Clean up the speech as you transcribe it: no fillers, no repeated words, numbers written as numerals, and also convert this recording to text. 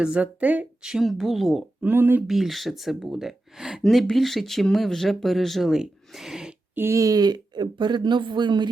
За те, чим було, ну не більше це буде, не більше, чим ми вже пережили. І перед Новим